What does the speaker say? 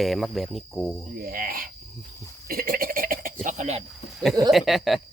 มักแบบนี้กู แย่ ช็อกโกแลต